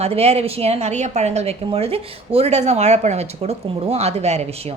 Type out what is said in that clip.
அது வேறு விஷயம். ஏன்னா நிறைய பழங்கள் வைக்கும் பொழுது ஒரு டசன் வாழைப்பழம் வச்சு கூட கும்பிடுவோம், அது வேறு விஷயம்.